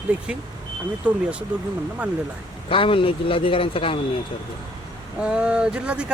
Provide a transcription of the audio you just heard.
लेखी आणि तोंडी असं दोघी म्हणणं मांडलेलं आहे. काय म्हणणं आहे जिल्हाधिकाऱ्यांचं, काय म्हणणं आहे याच्यावरती? जिल्हाधिकारी.